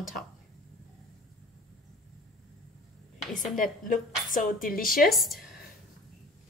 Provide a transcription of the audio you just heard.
Top. Isn't that look so delicious?